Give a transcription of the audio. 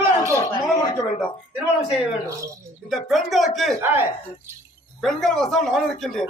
மனம் முடிக்க வேண்டாம். திருமணம் செய்ய வேண்டும். இந்த பெண்களுக்கு பெண்கள் வசம் நான் இருக்கின்றேன்.